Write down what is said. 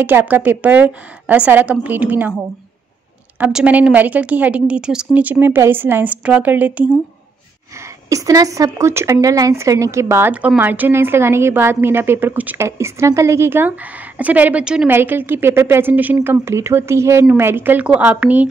कि आपका पेपर सारा कंप्लीट भी ना हो। अब जो मैंने न्यूमेरिकल की हेडिंग दी थी उसके नीचे मैं प्यारी सी लाइंस ड्रा कर लेती हूँ। इस तरह सब कुछ अंडरलाइंस करने के बाद और मार्जिन लाइंस लगाने के बाद मेरा पेपर कुछ इस तरह का लगेगा। अच्छा प्यारे बच्चों, न्यूमेरिकल की paper presentation complete होती है। न्यूमेरिकल को आपने